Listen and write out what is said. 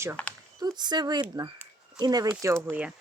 Що? Тут все видно і не витягує.